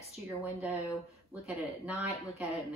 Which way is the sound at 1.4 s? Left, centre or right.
Centre.